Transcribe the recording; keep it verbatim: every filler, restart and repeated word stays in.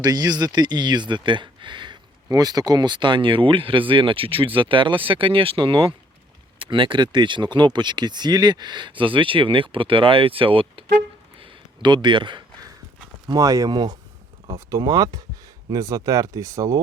Їздити і їздити. Ось в такому стані руль. Резина чуть-чуть затерлася, звісно, але не критично. Кнопочки цілі, зазвичай в них протираються от до дир. Маємо автомат, незатертий салон.